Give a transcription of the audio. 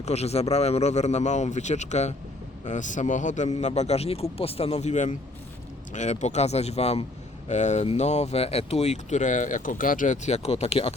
Jako że zabrałem rower na małą wycieczkę z samochodem na bagażniku, postanowiłem pokazać Wam nowe etui, które jako gadżet, jako takie.